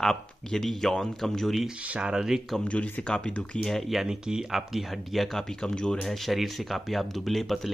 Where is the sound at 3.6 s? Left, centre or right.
Centre.